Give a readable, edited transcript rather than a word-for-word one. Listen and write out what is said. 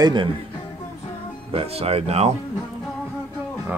And that side now.